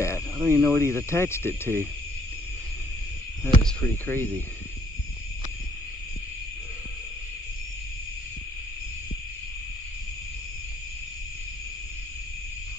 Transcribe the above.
I don't even know what he's attached it to. That is pretty crazy.